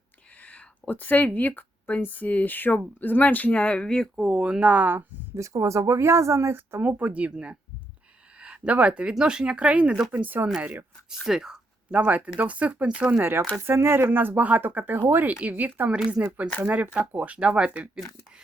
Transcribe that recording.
Оцей вік пенсії, щоб зменшення віку на військовозобов'язаних, тому подібне. Давайте відношення країни до пенсіонерів. Всіх. Давайте до всіх пенсіонерів. А пенсіонерів у нас багато категорій, і вік там різний пенсіонерів також. Давайте.